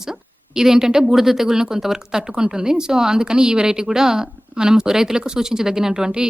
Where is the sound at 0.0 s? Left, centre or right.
Centre.